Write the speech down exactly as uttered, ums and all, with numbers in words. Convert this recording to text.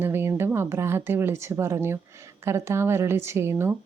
വീണ്ടും അബ്രാഹത്തെ വിളിച്ചു പറഞ്ഞു, കർത്താവ് അരുളിച്ചെയ്യുന്നു.